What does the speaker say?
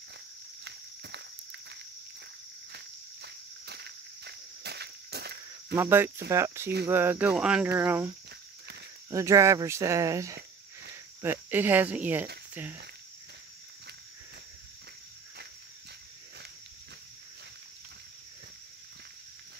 My boat's about to go under on the driver's side, but it hasn't yet. So.